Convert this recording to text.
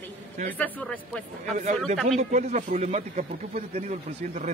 Esa es su respuesta. De fondo, ¿cuál es la problemática? ¿Por qué fue detenido el presidente?